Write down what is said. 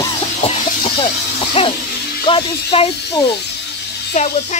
God is faithful. So we're